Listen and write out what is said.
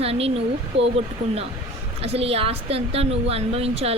నువ్వు పోగొట్టుకున్నావు. అసలు ఈ ఆస్తి అంతా నువ్వు అనుభవించాలి.